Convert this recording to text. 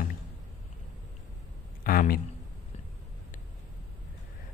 Amin.